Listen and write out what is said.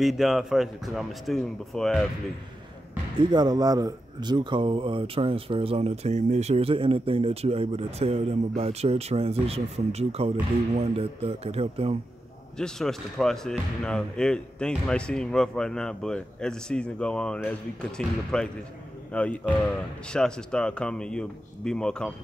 Be done first because I'm a student before athlete. You got a lot of JUCO transfers on the team this year. Is there anything that you're able to tell them about your transition from JUCO to D1 that could help them? Just trust the process. You know, things might seem rough right now, but as the season go on, as we continue to practice, you know, shots will start coming. You'll be more comfortable.